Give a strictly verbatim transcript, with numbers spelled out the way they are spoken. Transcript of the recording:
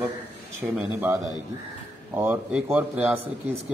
छः महीने बाद आएगी। और एक और प्रयास है कि इसके।